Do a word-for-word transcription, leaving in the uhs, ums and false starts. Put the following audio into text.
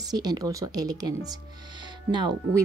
And also elegance. Now with